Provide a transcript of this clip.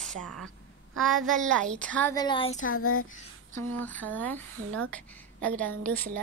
الساعة. هذا ال light، هذا ال light، هذا خلينا نوخره lock، نقدر ندوس.